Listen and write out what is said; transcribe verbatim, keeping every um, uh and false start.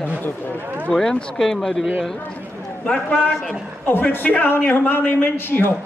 Vojenský medvěd. Tak, tak, oficiálně ho má nejmenšího.